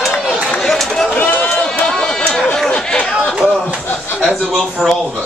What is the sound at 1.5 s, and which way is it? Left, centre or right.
Run, centre.